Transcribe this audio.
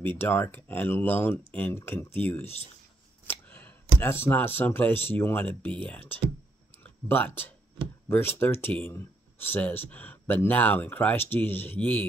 Be dark and alone and confused. That's not someplace you want to be at. But verse 13 says, "But now in Christ Jesus ye